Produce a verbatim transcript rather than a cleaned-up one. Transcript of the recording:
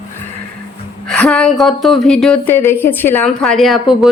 হ্যাঁ, গত ভিডিওতে দেখেছিলাম ফারিয়া আপু।